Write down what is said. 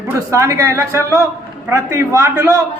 ఇప్పుడు స్థానిక ఎలక్షన్లో ప్రతి వార్డులో